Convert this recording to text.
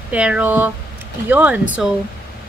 Pero, yon. So,